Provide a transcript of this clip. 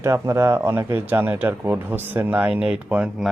এটা আপনারা অনেকেই জানেন, এটার কোড হচ্ছে 98.9।